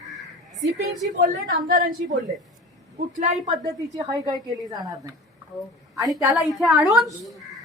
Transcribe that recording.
सीपींशी बोलले, आमदारांशी बोलले, कुठल्याही पद्धतीची हयगय केली जाणार नाही आणि त्याला इथे आणून.